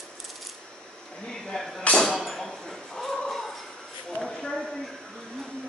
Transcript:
I needed that, but then I saw my own. I was trying to think, you're using.